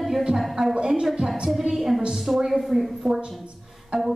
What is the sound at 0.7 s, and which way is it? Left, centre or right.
A woman's voice, centre.